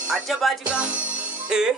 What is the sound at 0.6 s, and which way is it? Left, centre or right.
Music, centre.